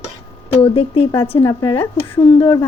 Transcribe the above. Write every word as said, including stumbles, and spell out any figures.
তো দেখতেই পাচ্ছেন আপনারা খুব সুন্দর।